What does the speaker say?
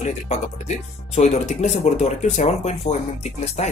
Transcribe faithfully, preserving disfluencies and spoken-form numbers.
எதிர்பார்க்கப்படுது. ஸோ இதோட திக்னஸை பொறுத்த வரைக்கும் seven point four mm thickness தான்.